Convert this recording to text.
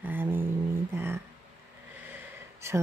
아멘입니다.